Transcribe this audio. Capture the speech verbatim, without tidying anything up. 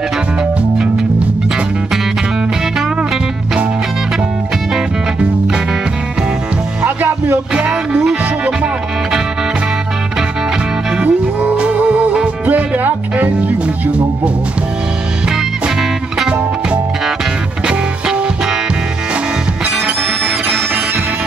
I got me a brand new sugar mama. And ooh, baby, I can't use you no more.